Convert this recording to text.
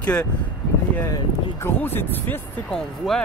Que les gros édifices qu'on voit.